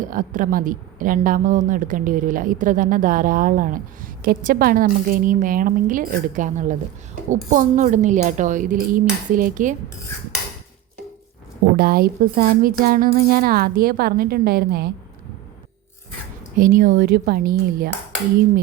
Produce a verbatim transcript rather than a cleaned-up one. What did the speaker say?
അത്ര മതി, രണ്ടാമതൊന്നും എടുക്കേണ്ടി വരില്ല. ഇത്ര തന്നെ ധാരാളമാണ്. കെച്ചപ്പാണ് നമുക്ക് ഇനിയും വേണമെങ്കിൽ എടുക്കാമെന്നുള്ളത്. ഉപ്പൊന്നും ഇടുന്നില്ല കേട്ടോ ഇതിൽ ഈ മിക്സിയിലേക്ക്. ഉടായിപ്പ് സാൻഡ്വിച്ചാണെന്ന് ഞാൻ ആദ്യമേ പറഞ്ഞിട്ടുണ്ടായിരുന്നേ. ഇനി ഒരു പണിയുമില്ല. ഈ.